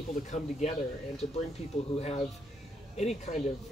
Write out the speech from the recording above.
People to come together and to bring people who have any kind of